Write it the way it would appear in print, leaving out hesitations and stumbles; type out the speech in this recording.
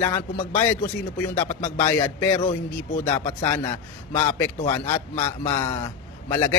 Kailangan po magbayad kung sino po yung dapat magbayad, pero hindi po dapat sana maapektuhan at malagay.